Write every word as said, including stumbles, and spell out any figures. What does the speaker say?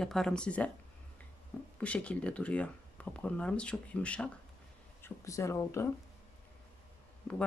Yaparım size. Bu şekilde duruyor. Popcornlarımız çok yumuşak. Çok güzel oldu. Bu.